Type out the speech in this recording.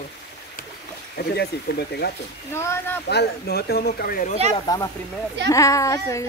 Es Jessy, con este gato. No, no. Nosotros somos caballerosos, las damas primero. Ah, sí.